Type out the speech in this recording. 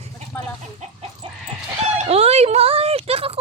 Mas malaki. Uy, Mark!